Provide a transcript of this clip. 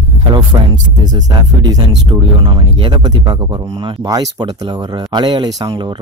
Hello friends, this is Happy Design Studio. நம்ம இன்றைக்கி எதை பற்றி பார்க்க போகிறோம்னா, பாய்ஸ் படத்தில் வர்ற அலை அலை சாங்கில் வர்ற.